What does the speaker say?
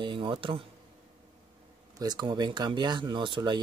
En otro, pues como ven cambia, no solo hay.